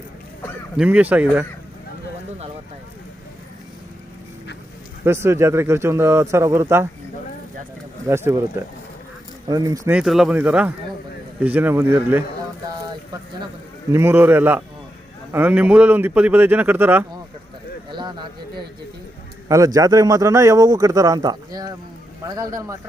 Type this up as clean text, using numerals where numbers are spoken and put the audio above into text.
ನಿಮ್ಗೆ ಎಷ್ಟಾಗಿದೆ? ನಮಗೆ 1.45. ಪ್ಲಸ್ ಜಾತ್ರೆ ಖರ್ಚು ಒಂದು 10,000 ಬರುತ್ತಾ? ಜಾಸ್ತಿ. ಜಾಸ್ತಿ ಬರುತ್ತೆ. ಅಂದರೆ ನಿಮ್ಮ ಸ್ನೇಹಿತರೆಲ್ಲ ಬಂದಿದ್ದಾರಾ? ಎಷ್ಟು ಜನ ಬಂದಿದ್ದಾರೆ ಇಲ್ಲಿ? ಎಲ್ಲ ಒಂದು 20 ಜನ ಬಂದಿದ್ದಾರೆ. ನಿಮ್ಮೂರವರೆಲ್ಲ? ಅಂದರೆ ನಿಮ್ಮೂರಲ್ಲಿ ಒಂದು 20-25 ಜನ ಕಟ್ತಾರಾ? ಹ್ಞೂ, ಕಟ್ತಾರೆ ಎಲ್ಲ, ನಾಲ್ಕು ಜೊತೆ, ಐದು ಜೊತೆ. ಅಲ್ಲ, ಜಾತ್ರೆಗೆ ಮಾತ್ರನಾ, ಯಾವಾಗೂ ಕಟ್ತಾರಾ ಅಂತ? ಮಳೆಗಾಲದಲ್ಲಿ ಮಾತ್ರ.